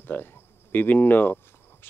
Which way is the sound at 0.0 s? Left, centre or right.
Left.